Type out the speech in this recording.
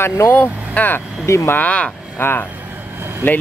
Mano, di ma.